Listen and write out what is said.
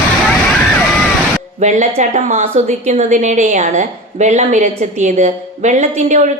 വെള്ളച്ചാട്ടം ആസ്വദിക്കുന്നതിനിടെയാണ് വെള്ളം ഇരച്ചെത്തിയത്. വെള്ളത്തിന്റെ ഒഴുക്ക്.